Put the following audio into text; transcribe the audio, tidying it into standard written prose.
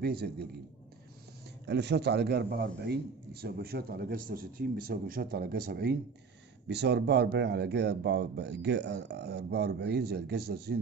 ب زائد ج ج. ألف شرطة على ج 44 يساوي ب شرطة على ج 66 بيساوي ج شرطة على ج 70 بيساوي 44 على ج 44 زائد ج 66.